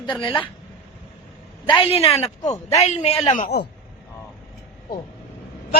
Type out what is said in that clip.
Nila. Dahil hinanap ko. Dahil may alam ako. Oo. Oh.